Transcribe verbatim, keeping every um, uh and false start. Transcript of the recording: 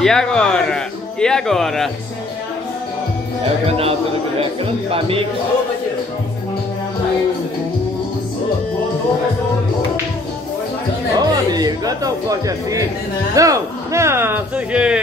E agora? E agora? É o canal Tudo Recanto Mix. Ô, amigo, não é tão forte assim. Não, não, sujeito.